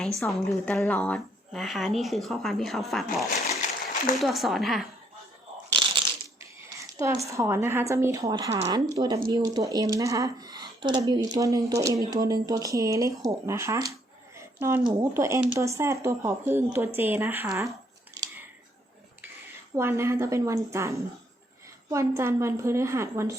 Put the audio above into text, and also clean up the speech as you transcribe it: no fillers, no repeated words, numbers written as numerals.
ส่องอยู่ตลอดนะคะ นี่คือข้อความที่เขาฝากบอก ดูตัวอักษรค่ะ ตัวอักษรนะคะจะมีถอฐานตัว W ตัว M นะคะ ตัว W อีกตัวหนึ่งตัว M อีกตัวหนึ่งตัว K เลข 6 นะคะ นอนหนูตัว N ตัว Z ตัวผอพึ่งตัว J นะคะ วันนะคะจะเป็นวันจันทร์ วันจันทร์วันพฤหัสวัน